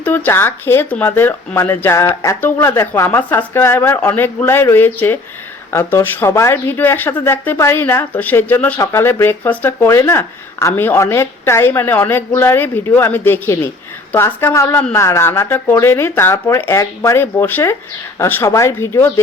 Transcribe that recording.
চা খেয়ে তোমাদের মানে যা এতগুলা দেখো, আমার সাবস্ক্রাইবার অনেকগুলাই রয়েছে, তো সবার ভিডিও একসাথে দেখতে পারি না, তো সেই জন্য সকালে ব্রেকফাস্টটা করে না আমি অনেকটাই মানে অনেকগুলারই ভিডিও আমি দেখে নিই। তো আজকে ভাবলাম না রান্নাটা করে নিই, তারপরে একবারে বসে সবার ভিডিও।